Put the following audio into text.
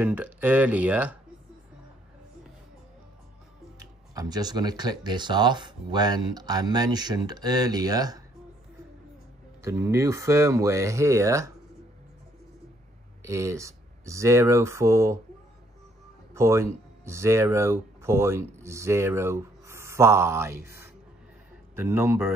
Earlier, I'm just going to click this off. When I mentioned earlier, the new firmware here is 04.0.05. The number